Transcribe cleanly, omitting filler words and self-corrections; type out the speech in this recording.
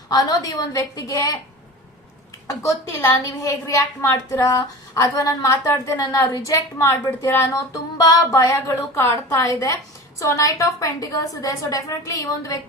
ಅನ್ನೋದು ಈ ಒಂದು ವ್ಯಕ್ತಿಗೆ ಗೊತ್ತಿಲ್ಲ. ನೀವು ಹೇಗ್ ರಿಯಾಕ್ಟ್ ಮಾಡ್ತೀರಾ ಅಥವಾ ನಾನು ಮಾತಾಡದೆ ನನ್ನ ರಿಜೆಕ್ಟ್ ಮಾಡ್ಬಿಡ್ತೀರಾ ಅನ್ನೋ ತುಂಬಾ ಭಯಗಳು ಕಾಡ್ತಾ ಇದೆ. So knight of pentacles ಇದೆ. ಸೊ ಡೆಫಿನೆಟ್ಲಿ ಈ ಒಂದು ವ್ಯಕ್ತಿ.